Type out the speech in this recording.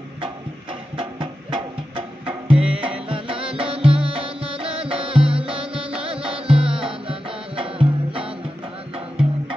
(no speech)